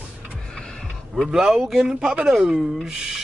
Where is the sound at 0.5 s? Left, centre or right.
Centre.